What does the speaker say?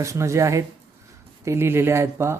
प्रश्न जे आहेत ते लिहिलेले आहेत पहा.